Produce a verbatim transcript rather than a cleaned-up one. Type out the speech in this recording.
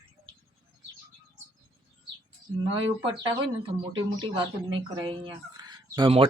નહીં ઉપડતા હોય ને તો મોટી મોટી વાતો જ નહીં કરાય અહીંયા. હવે.